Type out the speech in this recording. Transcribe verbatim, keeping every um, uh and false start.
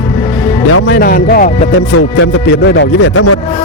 เดี๋ยวไม่นานก็จะเต็มสูบเต็ม speed ด้วยดอกยี่สิบเอ็ดทั้งหมด